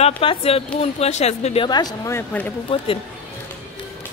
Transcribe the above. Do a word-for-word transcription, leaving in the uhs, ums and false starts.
Ap pati pou nou pran chèz bebe, yo pa janm mwen pran pou pote.